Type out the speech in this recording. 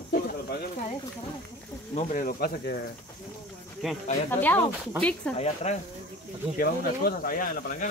No, hombre, lo que pasa que... ¿Qué? Allá atrás. Cambiado, su pizza. Allá atrás. Aquí llevan unas cosas allá en la palangana.